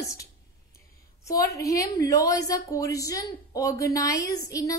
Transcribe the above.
For him, law is a coercion organized in a